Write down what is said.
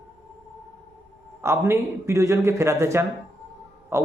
আপনি প্রিয়জনকে ফেরাতে চান।